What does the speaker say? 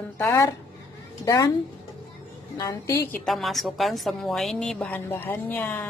Bentar, dan nanti kita masukkan semua ini bahan-bahannya.